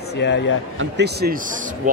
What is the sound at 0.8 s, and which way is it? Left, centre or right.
Speech, right.